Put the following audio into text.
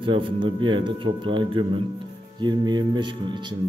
Etrafında bir yerde toprağa gömün. 20-25 gün içinde.